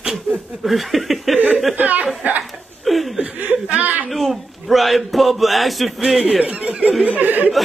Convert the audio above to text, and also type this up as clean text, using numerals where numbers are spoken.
New Brian Pumper action figure.